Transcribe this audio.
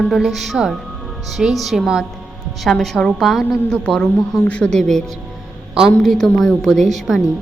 Mandaleshwar Shri Srimat Swami Swarupananda পরমহংসদেবের অমৃতময় উপদেশবাণী।